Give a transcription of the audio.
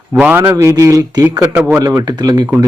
വാനവീതിയിൽ തീക്കട്ട പോലെ വെട്ടിത്തിളങ്ങിക്കൊണ്ട്.